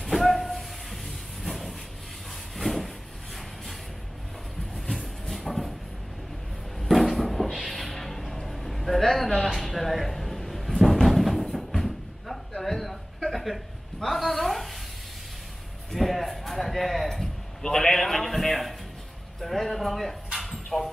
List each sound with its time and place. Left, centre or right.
0.0 s train: centre
2.5 s vehicle: centre
5.3 s cupboard open or close: centre
6.8 s a sound: centre
13.9 s a woman's voice: centre
15.9 s a sound: centre
20.3 s dog: centre